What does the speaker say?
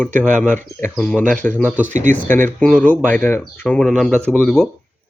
করতে হয় আমার এখন মনে আসতেছে না। তো সিটি স্ক্যানের পূর্ণরূপ বা এটা সম্পূর্ণ নামটা আজকে বলে দিব।